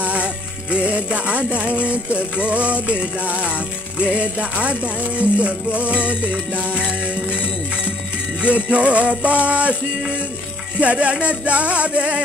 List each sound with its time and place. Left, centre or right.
0.0 s music: right
8.4 s music: right
10.8 s music: right